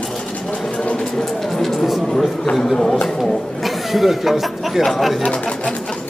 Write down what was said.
Is it worth getting divorced for? Should I just get out of here?